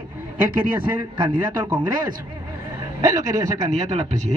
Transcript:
Él quería ser candidato al Congreso. Él no quería ser candidato a la presidencia.